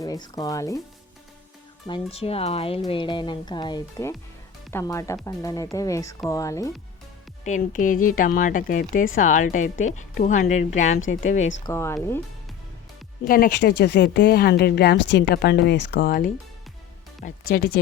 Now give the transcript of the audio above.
వేసుకోవాలి. మంచిగా ఆయిల్ వేడైనాక అయితే టమాటా పండ్లను అయితే వేసుకోవాలి. 10 కేజీ టమాటాకైతే సాల్ట్ అయితే 200 గ్రామ్స్ అయితే వేసుకోవాలి. ఇంకా నెక్స్ట్ వచ్చేసి అయితే 100 గ్రామ్స్ చింతపండు వేసుకోవాలి. పచ్చడి.